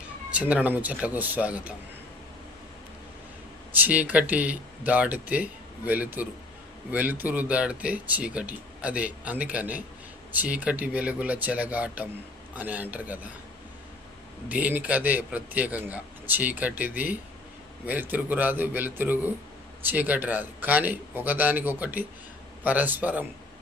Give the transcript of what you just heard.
చంద్రన్న ముచ్చట్లకు స్వాగతం. చీకటి దాటితే వెలుతురు, వెలుతురు దాటితే చీకటి. అదే అందుకనే చీకటి వెలుగుల చెలగాటం అని అంటారు కదా. దేనికదే ప్రత్యేకంగా చీకటిది వెలుతురుకు రాదు, వెలుతురుకు చీకటి రాదు. కానీ ఒకదానికొకటి పరస్పరం.